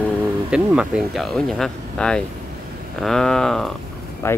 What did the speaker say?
Chính mặt tiền chợ nha ha. Đây. Đây.